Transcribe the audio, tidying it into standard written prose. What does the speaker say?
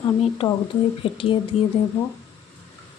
আমি টক দই ফেটিয়ে দিয়ে দেব।